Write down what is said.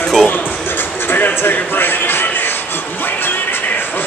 Cool. I gotta take a break.